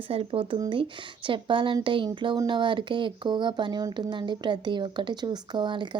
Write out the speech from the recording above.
సరిపోతుంది. చెప్పాలంటే ఇంట్లో ఉన్న వారికే ఎక్కువగా పని ఉంటుందండి. ప్రతి ఒక్కటి చూసుకోవాలి.